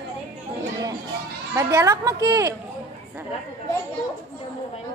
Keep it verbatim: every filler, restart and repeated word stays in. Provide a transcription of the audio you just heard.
Iya. Berdialog maki.